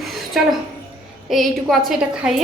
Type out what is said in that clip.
চলো এইটুকু আছে, এটা খাইয়ে।